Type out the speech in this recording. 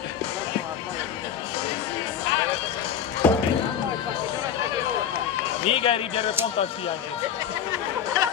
Még egy Ripgyerő pont a hiány.